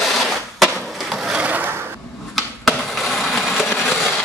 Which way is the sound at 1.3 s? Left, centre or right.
Right.